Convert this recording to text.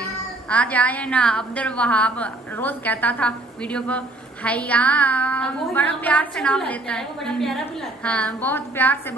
आज आए ना अब्दुल वहाब, रोज कहता था वीडियो पर हैया, बड़ा प्यार से नाम लेता है, बड़ा प्यारा बुलाता है। हाँ, बहुत प्यार से।